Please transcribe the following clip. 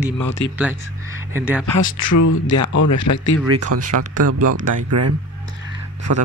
Demultiplex, and they are passed through their own respective reconstructor block diagram for the